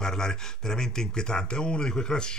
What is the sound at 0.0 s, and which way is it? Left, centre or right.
Speech, centre.